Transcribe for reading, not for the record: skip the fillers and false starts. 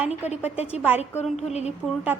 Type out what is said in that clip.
आणि कढीपत्त्याची बारीक करून ठेवलेली पूड टाकून.